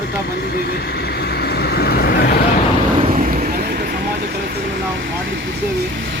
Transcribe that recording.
ಮಾಡ್ತಾ ಬಂದಿದ್ದೇವೆ. ಅನೇಕ ಸಮಾಜ ಕೆಲಸಗಳು ನಾವು ಮಾಡಲಿಕ್ಕಿದ್ದೇವೆ.